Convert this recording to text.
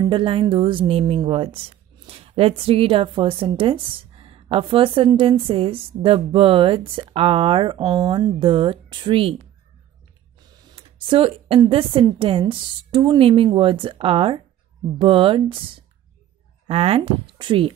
Underline those naming words. Let's read our first sentence. Our first sentence is, the birds are on the tree. So in this sentence, two naming words are birds and tree.